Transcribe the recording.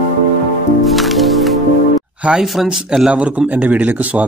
Hi friends, എല്ലാവർക്കും എന്റെ വീഡിയോയിലേക്ക് സ്വാഗതം.